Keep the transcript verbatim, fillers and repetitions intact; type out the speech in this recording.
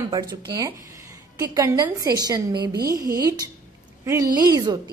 हम पढ़ चुके हैं कि कंडेंसेशन में भी हीट रिलीज होती।